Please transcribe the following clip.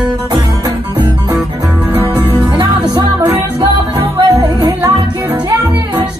And now the summer is going away like your daddy is.